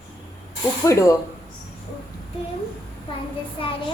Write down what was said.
ഉപ്പിടുവോ? ഉപ്പും പഞ്ചസാരയും.